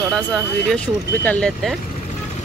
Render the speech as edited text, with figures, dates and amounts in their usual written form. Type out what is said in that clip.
थोड़ा सा video shoot भी कर लेते हैं।